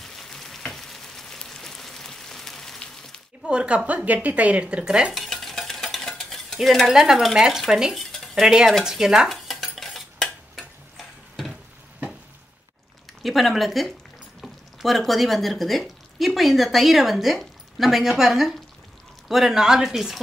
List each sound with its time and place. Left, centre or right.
0.0 s frying: centre
3.4 s speech: centre
5.1 s stir: centre
8.0 s dishes: centre
11.0 s a sound: centre
13.2 s speech: centre